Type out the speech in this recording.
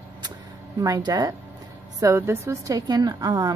My debt. So this was taken.